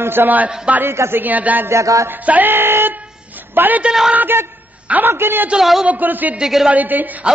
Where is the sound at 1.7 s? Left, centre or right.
Right.